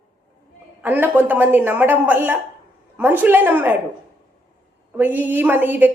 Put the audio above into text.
అన్న కొంతమంది నమ్మడం వల్ల మనుషులే నమ్మాడు. ఈ వ్యక్తి.